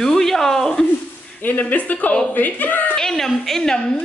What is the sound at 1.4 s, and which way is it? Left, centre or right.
Speech, left.